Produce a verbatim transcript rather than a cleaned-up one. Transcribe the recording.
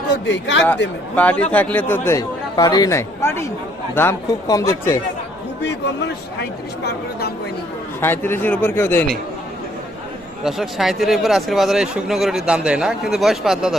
তো দেই, কাক দেবে? পার্টি থাকলে তো দেই, পার্টি নাই। পার্টি দাম খুব কম দিচ্ছে। খুবই কম, মানে সাঁইত্রিশ পার করে দাম পাইনি। সাঁত্রিশের উপর কেউ দেয়নি। দর্শক, সাঁত্রিশের উপর আজকের বাজারে এই শুকনো গরুটির দাম দেয় না, কিন্তু বয়স পাতলা।